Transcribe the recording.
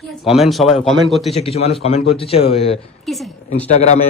Comment সবাই comment করতেছে, কিছু মানুষ কমেন্ট করতেছে ইনস্টাগ্রামে।